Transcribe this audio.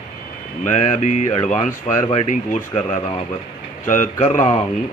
मैं अभी advance fire fighting course कर रहा था वहाँ पर, कर रहा हूँ।